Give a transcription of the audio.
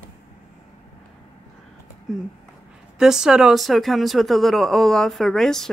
This set also comes with a little Olaf eraser.